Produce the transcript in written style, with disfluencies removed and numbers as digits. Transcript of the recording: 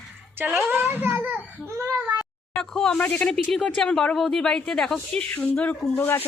চলো দেখো আমরা যেখানে পিকনিক করছি আমার বড় বৌদির বাড়িতে, দেখো কি সুন্দর কুমড়ো গাছ।